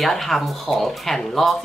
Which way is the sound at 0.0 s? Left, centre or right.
Centre.